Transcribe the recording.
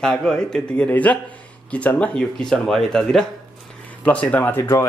खाएको है, त्यत्तिकै रहेछ किचनमा। यो किचन भयो यतातिर, प्लस यता माथि ड्र।